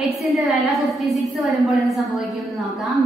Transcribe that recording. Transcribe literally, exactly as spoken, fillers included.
എക്സിന്റെ വില fifty six വരുമ്പോൾ എന്ത് സംഭവിക്കും എന്ന് നോക്കാം.